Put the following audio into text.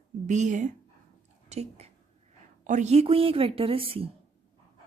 B है, ठीक, और ये कोई एक वेक्टर है सी।